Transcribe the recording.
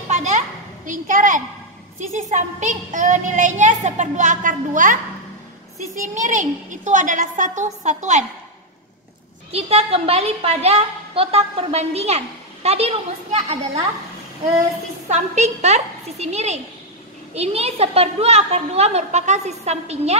Pada lingkaran, sisi samping nilainya 1/2 akar 2, sisi miring itu adalah satu satuan. Kita kembali pada kotak perbandingan. Tadi rumusnya adalah sisi samping per sisi miring. Ini 1/2 akar 2 merupakan sisi sampingnya.